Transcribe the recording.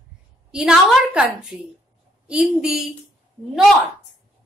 In our country, in the north.